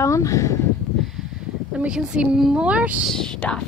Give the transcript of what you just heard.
Then we can see more stuff.